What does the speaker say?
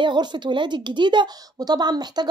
هي غرفة ولادي الجديدة، وطبعا محتاجه.